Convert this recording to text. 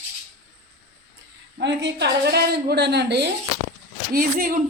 మనకి కడగడానికి కూడానండి ఈజీగా.